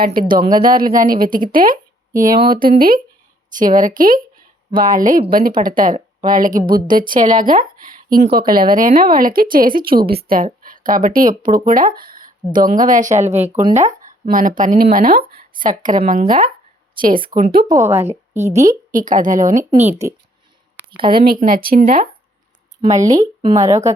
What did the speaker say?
ఇలాంటి దొంగదారులు కానీ వెతికితే ఏమవుతుంది? చివరికి వాళ్ళే ఇబ్బంది పడతారు. వాళ్ళకి బుద్ధి వచ్చేలాగా ఇంకొకరు ఎవరైనా వాళ్ళకి చేసి చూపిస్తారు. కాబట్టి ఎప్పుడు కూడా దొంగ వేషాలు వేయకుండా మన పనిని మనం సక్రమంగా చేసుకుంటూ పోవాలి. ఇది ఈ కథలోని నీతి. ఈ కథ మీకు నచ్చిందా? మళ్ళీ మరొక.